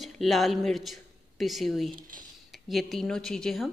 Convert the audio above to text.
लाल मिर्च पिसी हुई, ये तीनों चीज़ें हम।